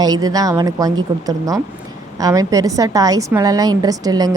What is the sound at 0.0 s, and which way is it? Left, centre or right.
Speech, centre.